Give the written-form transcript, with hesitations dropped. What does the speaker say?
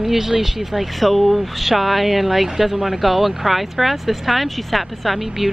Usually she's like so shy and like doesn't want to go and cries for us. This time she sat beside me